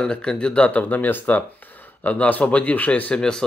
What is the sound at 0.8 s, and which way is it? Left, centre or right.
Speech, left.